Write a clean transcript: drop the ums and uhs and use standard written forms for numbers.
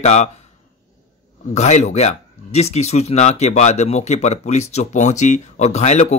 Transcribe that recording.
घायल हो गया, जिसकी सूचना के बाद मौके पर पुलिस जो पहुंची और घायलों को।